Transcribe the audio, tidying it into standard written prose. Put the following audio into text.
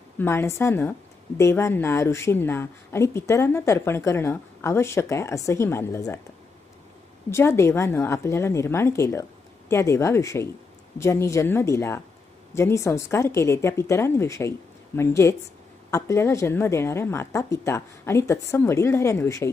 माणसानं देवांना, ऋषींना आणि पितरांना तर्पण करणं आवश्यक आहे असंही मानलं जातं. ज्या देवानं आपल्याला निर्माण केलं त्या देवाविषयी, ज्यांनी जन्म दिला, ज्यांनी संस्कार केले त्या पितरांविषयी, म्हणजेच आपल्याला जन्म देणाऱ्या माता पिता आणि तत्सम वडीलधाऱ्यांविषयी.